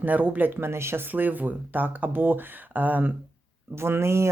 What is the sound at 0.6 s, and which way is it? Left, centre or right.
Speech, right.